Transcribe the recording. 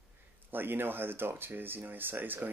Like, you know how the Doctor is, you know, he's going.